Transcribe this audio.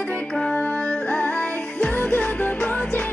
될걸. Like 누구도 보지.